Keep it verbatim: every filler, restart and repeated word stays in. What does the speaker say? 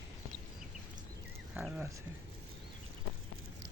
আর আছে।